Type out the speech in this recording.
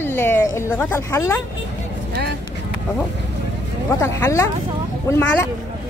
الغطا الحلة اهو، غطا الحلة والمعلقه.